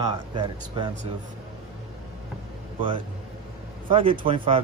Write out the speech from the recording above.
Not that expensive, but if I get $25